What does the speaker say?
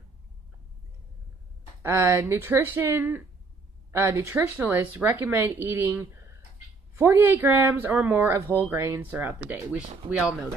Nutritionalists recommend eating 48 grams or more of whole grains throughout the day. We all know that.